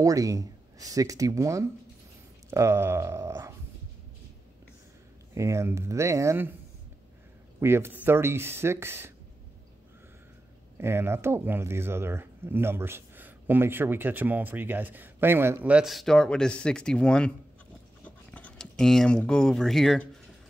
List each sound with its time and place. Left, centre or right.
0.0 s speech: centre
5.3 s speech: centre
7.6 s speech: centre
10.8 s speech: centre
18.0 s a sound: centre